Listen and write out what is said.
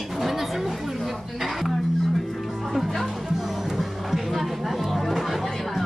맨날 술 먹고 이렇게.